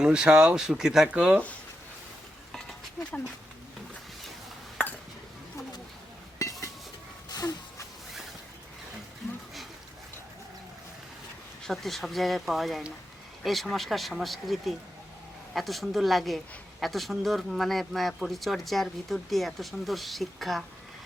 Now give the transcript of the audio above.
মানুষ হও, সুখী থাকো। সত্যি সব জায়গায় পাওয়া যায় না। এই সংস্কার সংস্কৃতি এত সুন্দর লাগে, এত সুন্দর মানে পরিচর্যার ভিতর দিয়ে এত সুন্দর শিক্ষা।